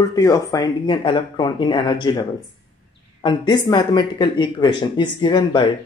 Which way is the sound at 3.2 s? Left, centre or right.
Centre.